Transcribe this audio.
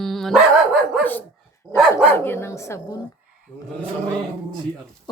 Ano, dapat lagyan ng sabon. Yung doon sa may CR.